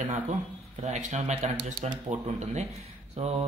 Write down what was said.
నాకు ఇక్కడ external mic connect చేసుకోవడానికి పోర్ట్ ఉంటుంది. సో.